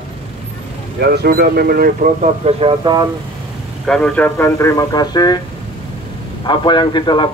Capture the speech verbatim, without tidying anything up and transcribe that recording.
Yang sudah memenuhi protap kesehatan, kami ucapkan terima kasih. Apa yang kita lakukan.